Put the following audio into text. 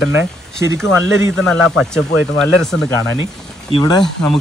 തന്നെ ശരിക്കും നല്ല രീതിയിൽ തന്നെ നല്ല പച്ചപ്പുമായിട്ട് നല്ല രസമുണ്ട് കാണാൻ. ഇവിടെ നമുക്ക്.